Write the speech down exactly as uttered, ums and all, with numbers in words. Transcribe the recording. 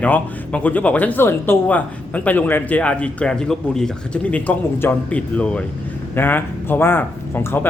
เนาะบางคนก็บอกว่าฉันส่วนตัวมันไปโรงแรม เจ อาร์ ดี Grand ที่ลพบุรีกับเขาจะไม่มีกล้องวงจรปิดเลยนะเพราะว่าของเขาแบบ